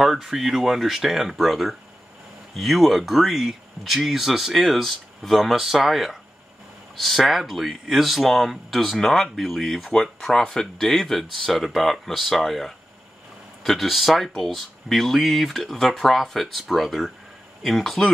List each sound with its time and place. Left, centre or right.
0.0 s speech: centre